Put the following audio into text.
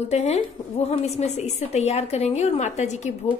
बोलते हैं, वो हम इसमें से इससे तैयार करेंगे और माता जी के भोग।